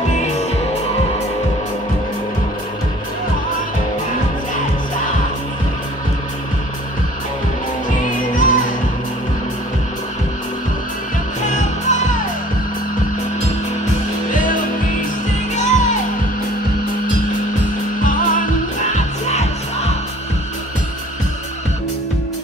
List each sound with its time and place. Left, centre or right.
8.4 s music: left
11.4 s music: left
14.3 s music: left
18.0 s music: left